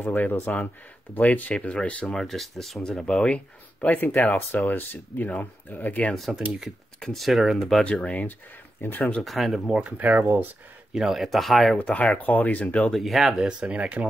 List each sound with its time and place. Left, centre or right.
0.0 s speech: left
2.0 s speech: centre
3.3 s speech: left
7.0 s speech: centre
7.2 s speech: centre
7.8 s speech: centre
8.8 s speech: left
9.2 s speech: centre
9.8 s speech: right
10.9 s speech: centre
12.1 s speech: left
12.9 s speech: centre
13.6 s speech: centre